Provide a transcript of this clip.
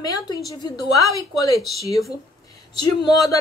Individual e coletivo, de modo a